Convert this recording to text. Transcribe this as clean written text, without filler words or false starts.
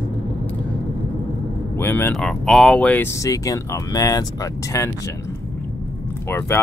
Women are always seeking a man's attention or